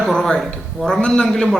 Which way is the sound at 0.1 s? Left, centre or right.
Centre.